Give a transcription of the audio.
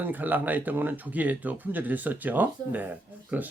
칼라 하나 있던 거는 조기에 또 품절이 됐었죠. 네. 그렇습니다.